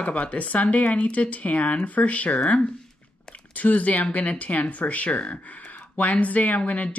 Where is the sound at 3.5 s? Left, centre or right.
Left.